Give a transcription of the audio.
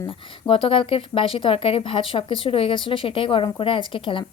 না। গতকালকের বাসি তরকারি, ভাত সব কিছু রয়ে গেছিলো, সেটাই গরম করে আজকে খেলাম।